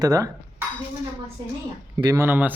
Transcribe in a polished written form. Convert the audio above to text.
ಭೀಮನ ಅಮಾವಾಸ್ಯೆನೇ. ಭೀಮನ.